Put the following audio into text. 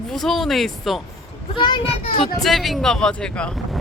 무서운 애 있어. 도째비인가 봐, 제가.